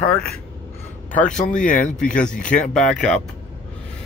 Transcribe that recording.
Parks on the end because he can't back up.